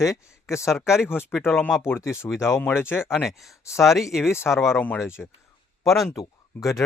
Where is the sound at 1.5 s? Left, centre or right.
Left.